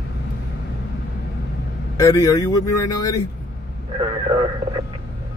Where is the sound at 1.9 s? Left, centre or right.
Centre.